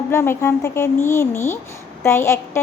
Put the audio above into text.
ভাবলাম এখান থেকে নিয়ে নিই, তাই একটা।